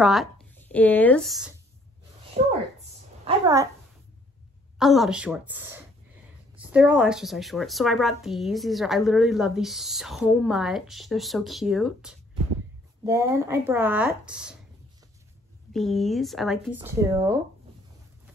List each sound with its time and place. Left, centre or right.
0.0 s speech: centre
2.4 s a sound: centre
3.3 s a child's voice: centre
4.7 s a woman's voice: centre
15.7 s a woman's voice: centre